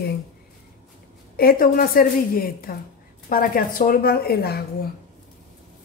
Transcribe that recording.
Esto es una servilleta para que absorban el agua.